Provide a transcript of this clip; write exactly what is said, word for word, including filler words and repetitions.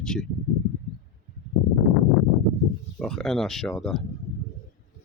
İki. Bax, ən aşağıda.